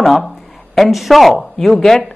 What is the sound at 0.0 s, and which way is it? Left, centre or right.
Speech, centre.